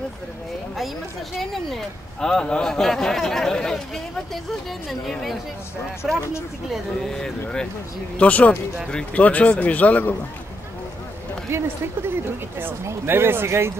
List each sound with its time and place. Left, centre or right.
1.4 s speech: centre
6.7 s speech: centre
8.2 s speech: centre
11.5 s speech: right